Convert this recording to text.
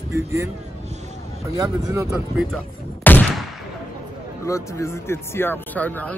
Spiel gehen. Und ja, wir sehen uns dann später. Leute, wir sind jetzt hier am Stadion.